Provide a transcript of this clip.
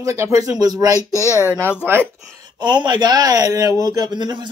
Like that person was right there, and I was like, oh my God. And I woke up, and then I was